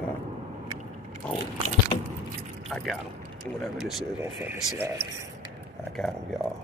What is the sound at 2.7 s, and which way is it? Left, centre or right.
Speech, centre.